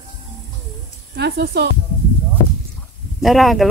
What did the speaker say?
Nah, susu. Dara.